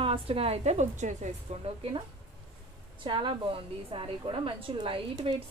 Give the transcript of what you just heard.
ఫాస్ట్గా అయితే బుక్ చేసేసుకోండి, ఓకేనా? చాలా బాగుంది ఈ శారీ కూడా, మంచి లైట్ వెయిట్.